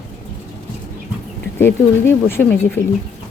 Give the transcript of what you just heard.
তেঁতুল দিয়ে বসে মেজে ফেলি।